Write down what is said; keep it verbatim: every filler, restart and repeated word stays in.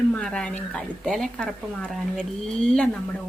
മാറാനും കഴുത്തേലെ കറുപ്പ് മാറാനും എല്ലാം നമ്മുടെ.